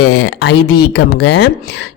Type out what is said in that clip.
ஐதீகம்ங்க.